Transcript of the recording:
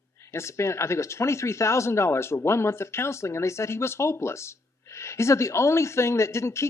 and spent, I think it was $23,000 for 1 month of counseling, and they said he was hopeless. He said the only thing that didn't keep